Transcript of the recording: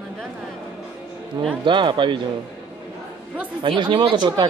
Да, на этом. Ну да, по-видимому. Просто Они же не могут вот так.